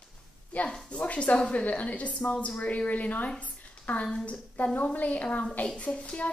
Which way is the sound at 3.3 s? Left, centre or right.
Left.